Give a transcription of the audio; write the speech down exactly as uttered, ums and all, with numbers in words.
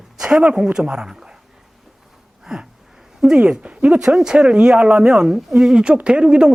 제발 공부 좀 하라는 거예요. 예. 이제 이게, 이거 전체를 이해하려면 이, 이쪽 대륙이동.